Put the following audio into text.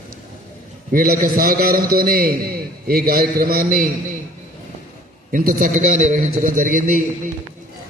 వీళ్ళ యొక్క సహకారంతోనే ఈ కార్యక్రమాన్ని ఇంత చక్కగా నిర్వహించడం జరిగింది.